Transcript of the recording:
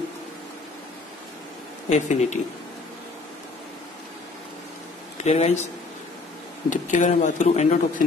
Affinity. Clear guys? जबकि अगर मैं बात करूँ एंडोटॉक्सिन।